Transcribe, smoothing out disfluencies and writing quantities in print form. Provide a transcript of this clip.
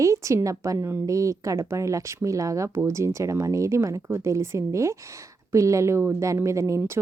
చిన్నప్పటి నుండి కడపను లక్ష్మీలాగా పూజించడం అనేది మనకు తెలిసిందే. పిల్లలు దాని మీద నించో.